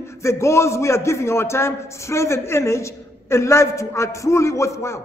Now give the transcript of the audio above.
The goals we are giving our time, strength and energy and life to are truly worthwhile.